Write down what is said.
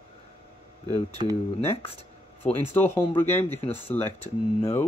Go to next. For install homebrew games, you can just select no.